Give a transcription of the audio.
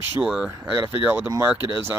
Sure. I got to figure out what the market is.